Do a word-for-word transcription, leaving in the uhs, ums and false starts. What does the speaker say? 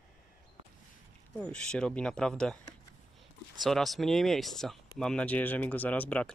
No już się robi naprawdę coraz mniej miejsca. Mam nadzieję, że mi go zaraz braknie.